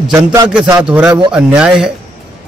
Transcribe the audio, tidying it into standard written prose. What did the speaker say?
जनता के साथ हो रहा है वो अन्याय है।